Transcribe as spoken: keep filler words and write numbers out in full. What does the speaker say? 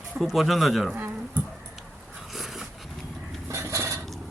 খুব পছন্দ হয়েছে ওর। হ্যাঁ।